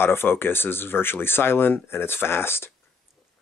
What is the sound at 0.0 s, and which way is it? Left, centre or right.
Speech, left.